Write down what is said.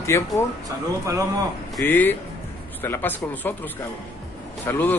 Tiempo. Saludos, Palomo. Y pues te la pasas con nosotros, cabrón. Saludos.